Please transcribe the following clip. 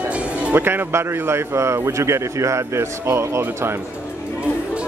What kind of battery life would you get if you had this all the time?